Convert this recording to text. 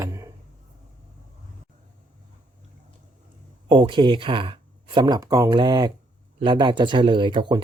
โอเคค่ะสำหรับกองแรกและดาจะเฉลยกับคน